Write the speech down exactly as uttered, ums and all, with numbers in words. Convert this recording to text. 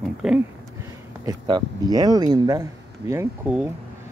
Ok. Está bien linda, bien cool.